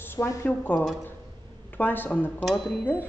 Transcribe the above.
Swipe your card twice on the card reader.